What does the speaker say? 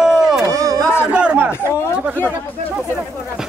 Norma.